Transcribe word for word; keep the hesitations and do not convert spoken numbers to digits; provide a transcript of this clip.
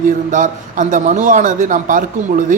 இருந்தார். அந்த மனுவானது நாம் பார்க்கும் பொழுது.